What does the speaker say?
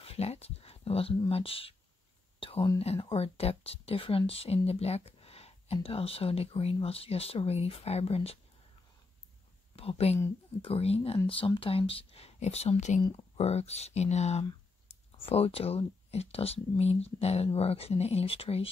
Flat. There wasn't much tone and or depth difference in the black, and also the green was just a really vibrant popping green. And sometimes if something works in a photo, it doesn't mean that it works in an illustration.